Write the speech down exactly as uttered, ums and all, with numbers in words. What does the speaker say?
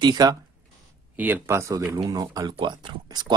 Tija y el paso del uno al cuatro. Es cuatro.